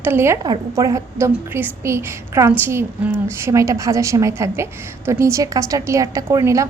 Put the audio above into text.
একটা লেয়ার, আর উপরে একদম ক্রিস্পি ক্রাঞ্চি সেমাইটা, ভাজা সেমাই থাকবে। তো নিচের কাস্টার্ড লেয়ারটা করে নিলাম।